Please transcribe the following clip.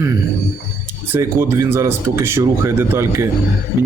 Цей код, він зараз поки що рухає детальки.